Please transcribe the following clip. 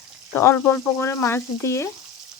তো অল্প অল্প করে মাছ দিয়ে।